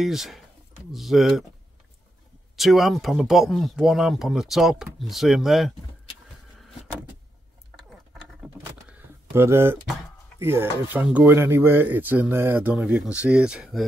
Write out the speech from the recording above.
There's 2 amp on the bottom, 1 amp on the top, you can see them there. But yeah, if I'm going anywhere, it's in there. I don't know if you can see it.